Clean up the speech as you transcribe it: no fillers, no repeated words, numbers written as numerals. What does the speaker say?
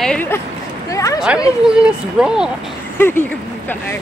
They're actually I'm the one that's wrong. You can bleep it out.